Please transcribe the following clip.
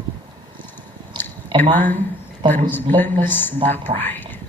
A man that was blameless and upright.